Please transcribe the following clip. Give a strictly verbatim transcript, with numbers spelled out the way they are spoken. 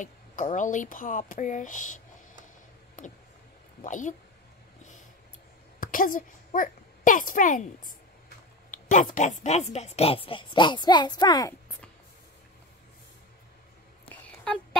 Girly poppers. Like, why you? Because we're best friends. Best, best, best, best, best, best, best, best friends. I'm